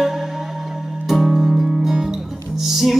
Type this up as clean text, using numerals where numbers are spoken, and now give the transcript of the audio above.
Si.